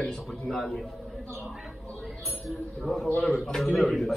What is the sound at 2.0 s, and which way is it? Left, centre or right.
A man's voice, centre.